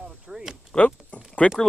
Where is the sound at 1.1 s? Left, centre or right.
Left.